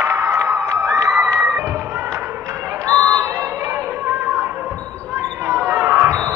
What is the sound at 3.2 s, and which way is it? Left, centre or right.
Crowd, right.